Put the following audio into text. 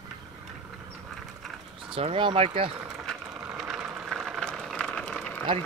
Turn around, Micah. Maddie.